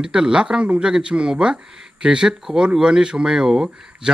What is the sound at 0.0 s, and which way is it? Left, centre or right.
Speech, centre.